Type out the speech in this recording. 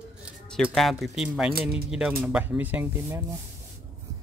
Chiều cao từ tim bánh lên ghi đông là 70 cm nhé.